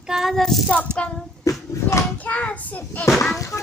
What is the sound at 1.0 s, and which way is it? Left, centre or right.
Speech, centre.